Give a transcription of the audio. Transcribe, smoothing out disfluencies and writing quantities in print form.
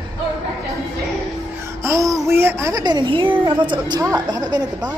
Oh, we're back downstairs. Oh, I haven't been in here. I've been up top. I haven't been at the bottom.